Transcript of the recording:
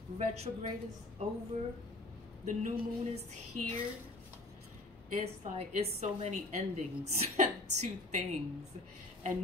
Retrograde is over. The new moon is here. It's like, it's so many endings to things and